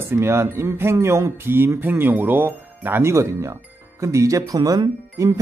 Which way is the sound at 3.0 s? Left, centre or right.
Right.